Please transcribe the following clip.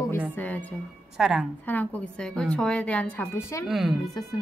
꼭 있어야죠. 사랑. 사랑 꼭 있어야 하고 저에 대한 자부심 있었으면.